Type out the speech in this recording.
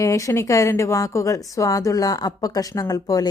ഏഷണിക്കാരന്റെ വാക്കുകൾ സ്വാദുള്ള അപ്പക്കഷ്ണങ്ങൾ പോലെ.